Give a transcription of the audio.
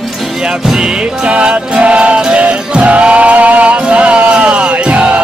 E a vida atravessava.